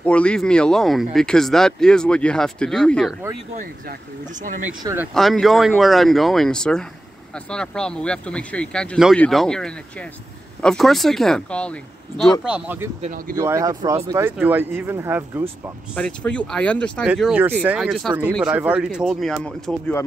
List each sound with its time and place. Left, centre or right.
0.0 s speech: centre
3.5 s speech: right
4.8 s speech: centre
13.0 s speech: right
13.4 s speech: centre
15.9 s speech: centre